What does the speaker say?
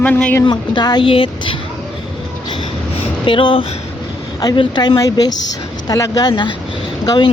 Man ngayon mag-diet. Pero I will try my best talaga na gawin.